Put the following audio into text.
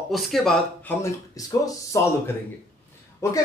उसके बाद हम इसको सॉल्व करेंगे। ओके।